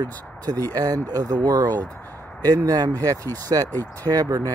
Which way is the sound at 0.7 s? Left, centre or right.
Right.